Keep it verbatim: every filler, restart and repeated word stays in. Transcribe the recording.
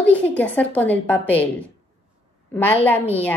Dije qué hacer con el papel. Mala mía.